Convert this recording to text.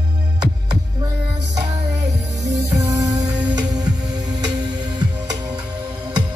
When love's already gone.